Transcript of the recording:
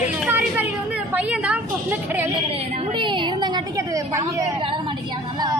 Sorry sir, இது வந்து பையன் தான், பொண்ணு கிடையாது. முடி இருந்தங்காட்டிக்கு அது பையன். வளர மாட்டேங்கிறாங்க. நல்லா.